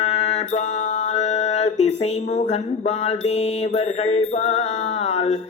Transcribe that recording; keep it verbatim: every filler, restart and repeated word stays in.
பால் திசைமுகன் பால் தேவர்கள் பால்.